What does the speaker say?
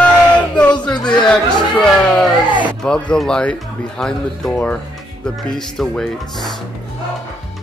Those are the extras. Above the light, behind the door, the beast awaits.